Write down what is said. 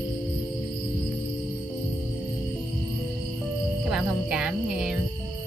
Các bạn thông cảm nghe.